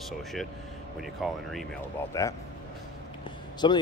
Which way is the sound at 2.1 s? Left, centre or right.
Centre.